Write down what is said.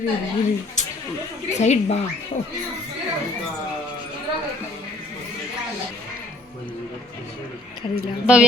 Side ಬಾ. ಕರೀಲ. ಭವ್ಯ.